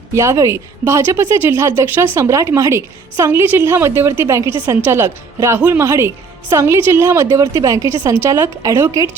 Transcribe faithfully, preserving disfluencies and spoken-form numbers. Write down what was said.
यावेळी भाजपचे जिल्हाध्यक्ष सम्राट महाडिक, सांगली जिल्हा मध्यवर्ती बँकेचे संचालक राहुल महाडिक, सांगली जिल्हा मध्यवर्ती बँकेचे संचालक ॲडव्होकेट.